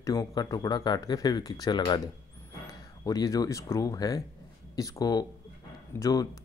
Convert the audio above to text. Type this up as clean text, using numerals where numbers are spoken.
Tube का टुकड़ा काट के फेविक्विक से लगा दें। और ये जो स्क्रू है इसको जो